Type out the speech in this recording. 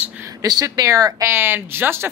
to sit there and justify.